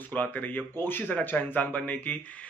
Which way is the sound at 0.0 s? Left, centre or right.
Left.